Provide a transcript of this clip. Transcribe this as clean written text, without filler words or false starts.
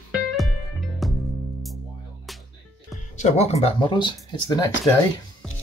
So welcome back, modelers. It's the next day.